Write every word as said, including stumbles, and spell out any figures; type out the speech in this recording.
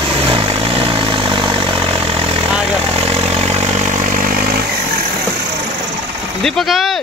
आ गया। दीपक।